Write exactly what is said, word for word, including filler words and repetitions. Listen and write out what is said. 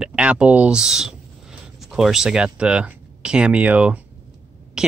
Apples. Of course, I got the Cameo.